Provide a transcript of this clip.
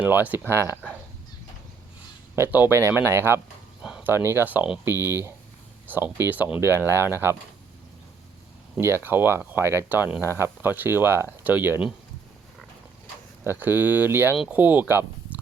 115ไม่โตไปไหนมาไหนครับ ตอนนี้ก็2 ปี 2 ปี 2 เดือนแล้วนะครับ เรียกเขาว่าควายกระจ้อนนะครับ เขาชื่อว่าเจ้าเหยิน ก็คือเลี้ยงคู่กับ